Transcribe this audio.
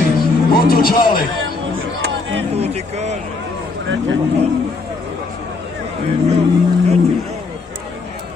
Moto Đale.